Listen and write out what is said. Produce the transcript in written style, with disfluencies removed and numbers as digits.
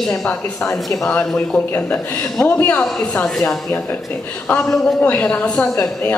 हैं पाकिस्तान के बाहर मुल्कों के अंदर, वो भी आपके साथ ज़्यादतियाँ करते हैं, आप लोगों को हरासा करते हैं।